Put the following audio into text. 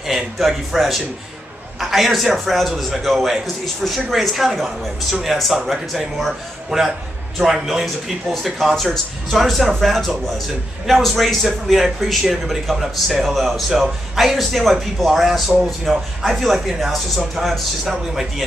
And Doug E. Fresh, and I understand how fragile it is going to go away, because for Sugaray, it's kind of gone away. We're certainly not selling records anymore. We're not drawing millions of people to concerts. So I understand how fragile it was. And you know, I was raised differently, and I appreciate everybody coming up to say hello. So I understand why people are assholes. You know, I feel like being an asshole sometimes. It's just not really my DNA.